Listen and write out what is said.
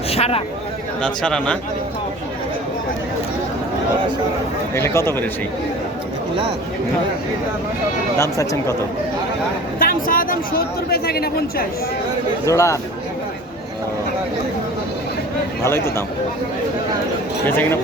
সারা। দাঁত সারা না? এগুলো কত করে সেই দাম চাচ্ছেন কত? দাম চা দাম 70, বেচা কিনা 50। জোড়া? ও, ভালোই তো দাম। বেচা কিনা।